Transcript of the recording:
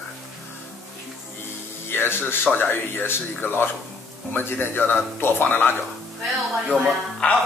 也是邵家鱼，也是一个老手。我们今天叫他多放点辣椒。没有，要么啊。